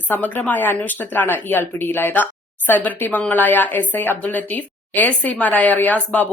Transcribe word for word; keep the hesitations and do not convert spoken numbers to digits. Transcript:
സമഗ്രമായ അന്വേഷണത്തിലാണ് ഇയാൾ പിടിയിലായത്. സൈബർ ടീം അംഗങ്ങളായ S I Abdul Latheef, A S ഐമാരായ റിയാസ് ബാബു.